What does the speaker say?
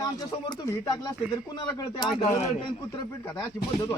आमच्या समोर तुम्ही टाकलं असते तर कुणाला कळते? कुत्र पीठ खाता अशी पद्धत.